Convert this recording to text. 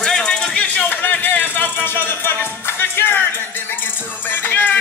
Hey, nigga, get your black ass off my motherfucking security. Security.